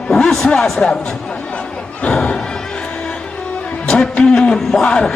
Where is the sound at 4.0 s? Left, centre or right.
Centre.